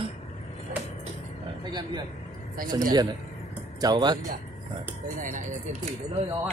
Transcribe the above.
Sanh Lam Điền. Sanh Lam Điền đấy. Chào bác. Cây này lại tiền tỷ tới nơi rồi.